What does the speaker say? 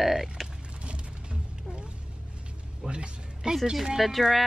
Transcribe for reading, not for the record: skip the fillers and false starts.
What is it? It's the giraffe.